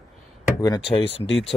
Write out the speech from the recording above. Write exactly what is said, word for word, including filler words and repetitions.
We're gonna tell you some details.